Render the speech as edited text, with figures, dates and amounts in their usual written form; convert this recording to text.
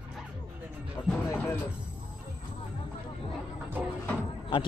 అట్లా.